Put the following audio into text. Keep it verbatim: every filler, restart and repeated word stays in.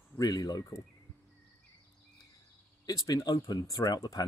Really local. It's been open throughout the pandemic.